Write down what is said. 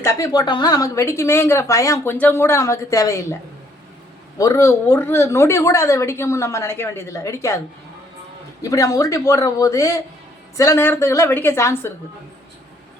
தப்பி போட்டோம்னா நமக்கு வெடிக்குமேங்கிற பயம் கொஞ்சம் கூட நமக்கு தேவையில்லை. ஒரு ஒரு நொடி கூட அதை வெடிக்கும்னு நம்ம நினைக்க வேண்டியதில்லை, வெடிக்காது. இப்படி நம்ம உருட்டி போடுற போது சில நேரத்துக்குள்ள வெடிக்க சான்ஸ் இருக்குது.